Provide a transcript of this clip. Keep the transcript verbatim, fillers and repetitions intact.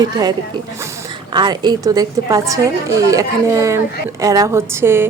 এটা আর কি। আর এই তো দেখতে পাচ্ছেন, এই এখানে এরা হচ্ছে।